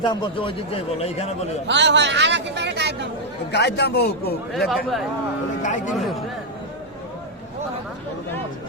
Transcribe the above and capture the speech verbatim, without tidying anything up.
দাম বলছে ওই দিক দিয়ে বলো, এখানে বলি। হয় হয়, আর একেবারে গায়ের দাম। গায়ের দাম হোক, গায়ে কিনবো।